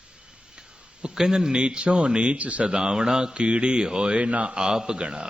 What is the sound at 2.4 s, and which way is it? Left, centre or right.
Speech, right.